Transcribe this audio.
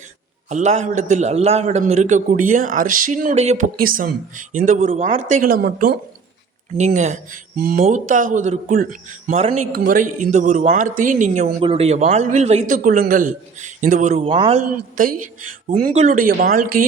அல்லாஹ்விடம் இருக்கக்கூடிய அர்ஷினுடைய பொக்கிஷம். இந்த ஒரு வார்த்தைகளை மட்டும் நீங்கள் மௌத்தாகுவதற்குள், மரணிக்கும் வரை இந்த ஒரு வார்த்தையை நீங்கள் உங்களுடைய வாழ்வில் வைத்து கொள்ளுங்கள். இந்த ஒரு வார்த்தை உங்களுடைய வாழ்க்கையை.